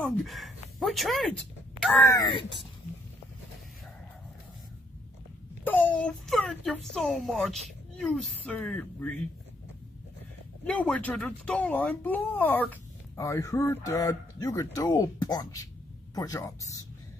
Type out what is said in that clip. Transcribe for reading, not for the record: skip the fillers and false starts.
Retreat! Great! Oh, thank you so much. You saved me. You went to the Starline block. I heard that you could do punch push-ups.